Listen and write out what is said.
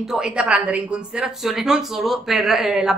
È da prendere in considerazione non solo per la